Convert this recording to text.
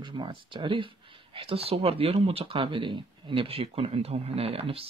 مجموعة التعريف حتى الصور ديالهم متقابلين، يعني باش يكون عندهم هنايا نفس.